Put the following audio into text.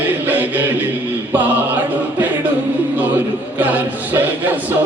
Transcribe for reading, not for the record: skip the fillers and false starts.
വേലകളിൽ പാടുപെടുന്നൊരു കർഷക.